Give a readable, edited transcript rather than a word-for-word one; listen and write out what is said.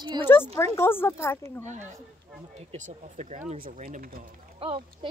Who just sprinkles the packing on it? I'm gonna pick this up off the ground. There's a random dog. Oh.